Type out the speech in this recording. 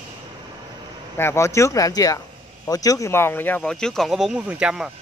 Nè, vỏ trước nè anh chị ạ. Vỏ trước thì mòn rồi nha, vỏ trước còn có 40% à.